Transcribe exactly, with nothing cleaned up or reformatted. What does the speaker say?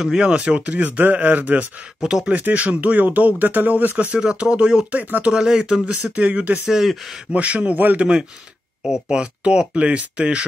vienas jau trys D erdvės, po to PlayStation du jau daug detaliau viskas ir atrodo jau taip natūraliai, ten visi tie judesiai, mašinų valdymai. O po to PlayStation.